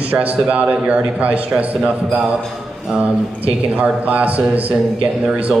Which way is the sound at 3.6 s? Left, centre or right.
Right.